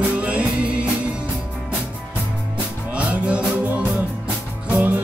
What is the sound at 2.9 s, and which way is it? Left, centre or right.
Music, centre.